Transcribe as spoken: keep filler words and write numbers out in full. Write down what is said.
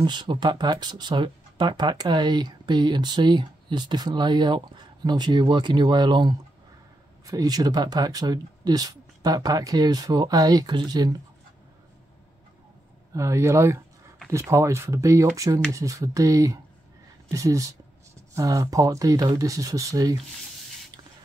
Of backpacks. So backpack A, B and C is different layout, and obviously you're working your way along for each of the backpacks. So this backpack here is for A because it's in uh, yellow. This part is for the B option, this is for D, this is uh, part D though, this is for C.